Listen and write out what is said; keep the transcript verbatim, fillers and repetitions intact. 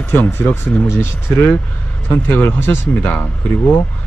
형 디럭스 리무진 시트를 선택을 하셨습니다. 그리고